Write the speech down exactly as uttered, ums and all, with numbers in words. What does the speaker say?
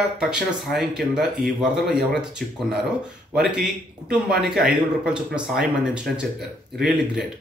తక్షణ సాయం కింద ఈ వరదలో ఎవరైతే చిక్కున్నారో వారికి కుటుంబానికి ఐదు వేల రూపాయల చొప్పున సాయం అందించడం చెప్పారు. Really great.